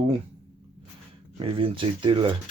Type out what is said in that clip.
Mniej więcej tyle.